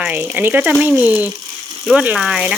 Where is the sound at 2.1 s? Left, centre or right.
Centre.